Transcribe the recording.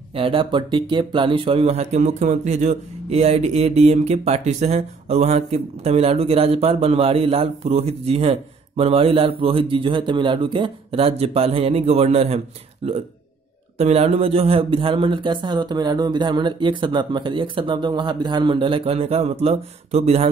एडापट्टी के पलानीस्वामी वहाँ के मुख्यमंत्री है जो AIADMK party से हैं। और वहाँ के तमिलनाडु के राज्यपाल बनवारी लाल पुरोहित जी हैं। बनवारी लाल पुरोहित जी जो है तमिलनाडु के राज्यपाल हैं यानी गवर्नर हैं। तमिलनाडु में जो है विधानमंडल कैसा है? तो तमिलनाडु में विधानमंडल एक सदनात्मक है। एक सदनात्मक वहाँ विधानमंडल है, कहने का मतलब तो विधान।